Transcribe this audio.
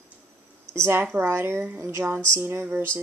Zack Ryder and John Cena vs.